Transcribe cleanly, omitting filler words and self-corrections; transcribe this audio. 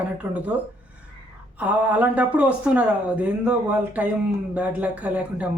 Connect ఉండదు. అలాంటప్పుడు వస్తున్నది. అదేందో వాళ్ళ time bad luck లేకుంటే.